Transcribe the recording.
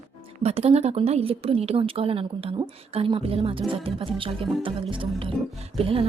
బద్ధకంగా కాకుండా ఇల్లు ఎప్పుడూ నీట్గా ఉంచుకోవాలని అనుకుంటాను. కానీ మా పిల్లలు మాత్రం సర్దిన 10 నిమిషాలకే మొత్తం కదిలిస్తూ ఉంటారు. పిల్లలు అలా.